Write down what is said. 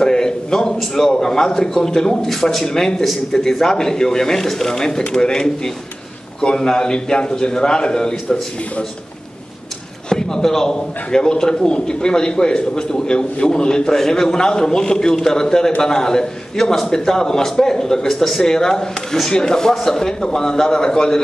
Non slogan, ma altri contenuti facilmente sintetizzabili e ovviamente estremamente coerenti con l'impianto generale della lista Tsipras. Prima però, perché avevo tre punti, prima di questo, questo è uno dei tre, ne avevo un altro molto più terra terra e banale. Io mi aspettavo, mi aspetto da questa sera di uscire da qua sapendo quando andare a raccogliere.